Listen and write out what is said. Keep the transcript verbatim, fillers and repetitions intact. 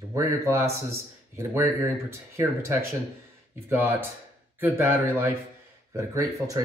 You can wear your glasses, you can wear your hearing, hearing protection, you've got good battery life, you've got a great filtration.